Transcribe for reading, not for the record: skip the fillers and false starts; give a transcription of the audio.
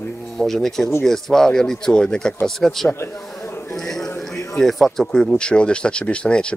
Možda neke druge stvari, ali to je nekakva sreća. Je faktor koji odlučuje ovdje šta će biti, šta neće.